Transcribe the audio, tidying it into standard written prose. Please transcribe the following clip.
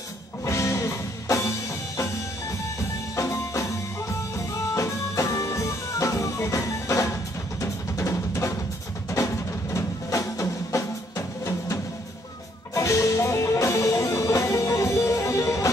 (no speech)